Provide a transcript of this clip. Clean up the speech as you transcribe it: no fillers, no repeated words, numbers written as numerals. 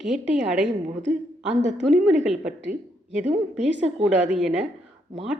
கேட்டை அடையும் போது அந்த துணிமணிகள் பற்றி எதுவும் பேசக்கூடாது என.